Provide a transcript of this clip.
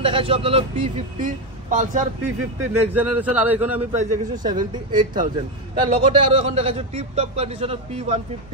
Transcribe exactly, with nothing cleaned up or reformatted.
দেখাইছোঁ আপোনালোক P fifty Pulsar P fifty next generation আৰু এইখন আমি প্ৰাইচ ৰাখিছোঁ seventy eight thousand. তাৰ লগতে আৰু এখন দেখাইছোঁ tip top কণ্ডিশ্যনৰ P one fifty.